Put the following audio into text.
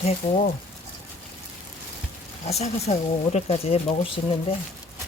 되고 아삭아삭 오래까지 먹을 수 있는데.